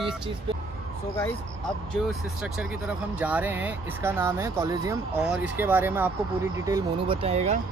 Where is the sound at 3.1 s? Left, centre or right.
Centre; by 7.6 s right.